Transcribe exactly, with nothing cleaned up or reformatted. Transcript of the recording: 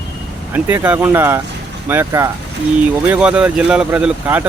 అంతేకాకుండా మా యొక్క ఈ ఉభయ గోదావరి జిల్లాల ప్రజలు కాటన్.